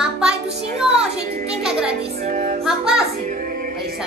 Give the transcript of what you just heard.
A paz do Senhor, a gente tem que agradecer. Rapaz, isso.